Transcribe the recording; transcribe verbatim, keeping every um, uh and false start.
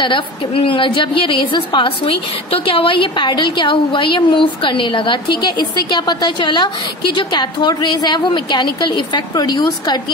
तरफ जब ये रेजेस पास हुई तो क्या हुआ, ये पैडल क्या हुआ, ये मूव करने लगा, ठीक है। इससे क्या पता चला कि जो कैथोड रेज है वो mechanical effect produce करती है।